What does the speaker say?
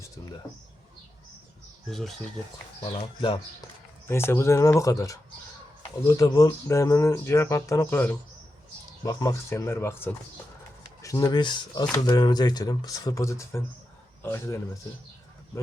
Üstümde. Huzursuzluk falan filan. Neyse, bu deneme bu kadar. Olur da bu denemenin cevap hatlarını koyarım. Bakmak isteyenler baksın. Şimdi biz asıl denememize geçelim. Sıfır pozitifin AYT denemesi.